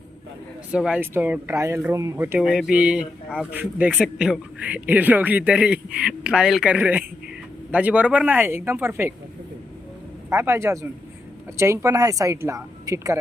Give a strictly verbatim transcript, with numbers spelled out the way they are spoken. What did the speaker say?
So guys, तो trial room होते हुए भी आप देख सकते हो, ये लोग इधर ही ट्रायल कर रहे हैं. दाजी, बरोबर ना आहे? एकदम परफेक्ट. काय पाहिजे अजून? चैन पण आहे साईडला फिट करायला.